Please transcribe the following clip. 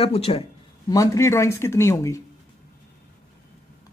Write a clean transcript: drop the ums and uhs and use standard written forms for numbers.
पूछा है? Monthly drawings कितनी होंगी?